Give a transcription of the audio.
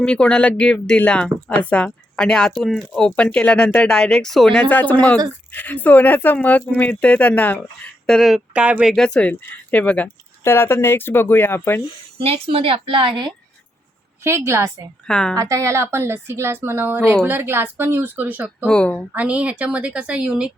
मी कोणाला गिफ्ट दिला असा आणि आतून ओपन केल्यानंतर डायरेक्ट सोन्याचाच मग, सोन्याचा मग मिळते त्यांना, तर काय वेगळंच होईल. हे बघा. तर आता नेक्स्ट बघूया आपण. नेक्स्ट मध्ये आपला आहे हे ग्लास आहे. आता ह्याला आपण लस्सी ग्लास म्हणावं, रेग्युलर ग्लास पण यूज करू शकतो. आणि ह्याच्यामध्ये कसं युनिक.